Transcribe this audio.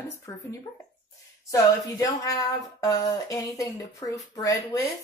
Is proofing your bread. So if you don't have anything to proof bread with,